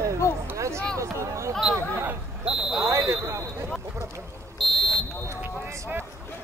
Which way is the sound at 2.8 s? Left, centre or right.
Right.